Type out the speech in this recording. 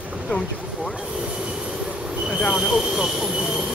Toontje Verpoort. En daar aan de overkant Anton.